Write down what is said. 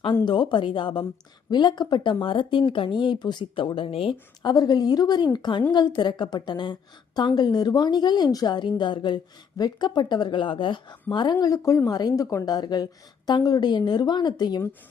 அந்தோ பரிதாபம்! விலக்கப்பட்ட மரத்தின் கனியை புசித்த உடனே அவர்கள் இருவரின் கண்கள் திறக்கப்பட்டன. தாங்கள் நிர்வாணிகள் என்று அறிந்தார்கள். வெட்கப்பட்டவர்களாக மரங்களுக்குள் மறைந்து கொண்டார்கள். தங்களுடைய நிர்வாணத்தையும்